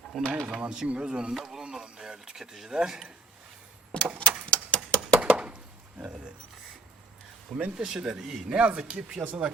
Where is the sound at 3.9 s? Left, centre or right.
Left.